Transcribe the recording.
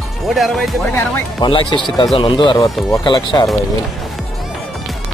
1,60,000, 1 60, 1,60,000.